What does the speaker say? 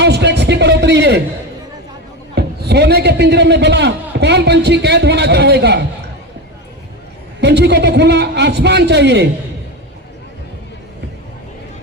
House tax की बढ़ोतरी है। सोने के पिंजरे में भला कौन पंछी कैद होना चाहेगा? पंछी को तो खुला आसमान चाहिए।